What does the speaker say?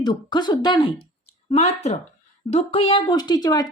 दुःखसुद्धा नाही. मात्र दुःख या गोष्टीचे वाटते.